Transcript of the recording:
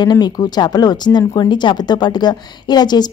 మీకు చేపలు వచ్చిందనుకోండి, చేపతో పాటుగా ఇలా చేసి.